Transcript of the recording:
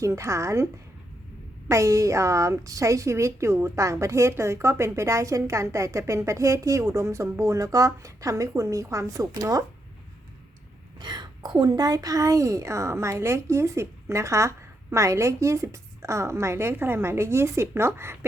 ถิ่นฐาน ไป ใช้ชีวิตอยู่ต่างประเทศเลยก็เป็นไปได้เช่นกัน แต่จะเป็นประเทศที่อุดมสมบูรณ์ แล้วก็ทำให้คุณมีความสุขเนาะ คุณได้ไพ่หมายเลข 20 นะคะ หมายเลข 20หมายเลขเท่าไหร่หมายเลข 20 เนาะ